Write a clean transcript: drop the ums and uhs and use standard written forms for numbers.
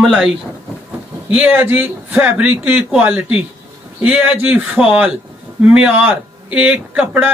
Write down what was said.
मलाई। ये है जी फैब्रिक की क्वालिटी, ये है जी फॉल म्यार, एक कपड़ा।